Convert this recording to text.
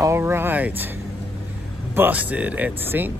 All right, busted at St.